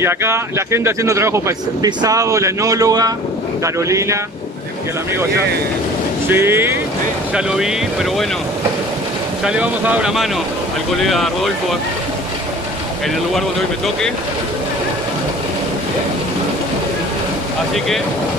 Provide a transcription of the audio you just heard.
Y acá la gente haciendo trabajo pesado, la enóloga, Carolina y el amigo allá. Sí, ya lo vi, pero bueno, ya le vamos a dar una mano al colega Rodolfo en el lugar donde hoy me toque. Así que.